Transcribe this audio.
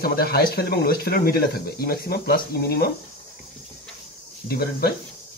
আমাদের highest value এবং lowest ভ্যালুর মিডলে থাকবে, E maximum plus E minimum divided by।